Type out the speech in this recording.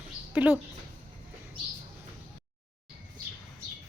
पिलू.